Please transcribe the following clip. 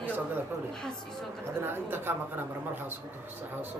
Soo gada kowdhe. Waxaas isoo gad. Haddana inta kaa maqana marmar waxaa soo.